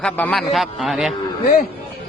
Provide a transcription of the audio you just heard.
ครับ บราห์มันครับ นี่ นี่